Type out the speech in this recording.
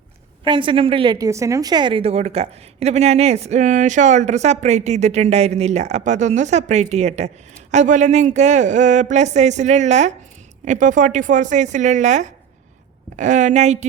ഫ്രണ്ട്സിനും റിലേറ്റീവ്സിനും ഷെയർ ചെയ്ത് കൊടുക്കുക. ഇതിപ്പോൾ ഞാൻ ഷോൾഡർ സെപ്പറേറ്റ് ചെയ്തിട്ടുണ്ടായിരുന്നില്ല, അപ്പോൾ അതൊന്ന് സെപ്പറേറ്റ് ചെയ്യട്ടെ. അതുപോലെ നിങ്ങൾക്ക് പ്ലസ് സൈസിലുള്ള ഇപ്പോൾ 44 സൈസിലുള്ള നൈറ്റി.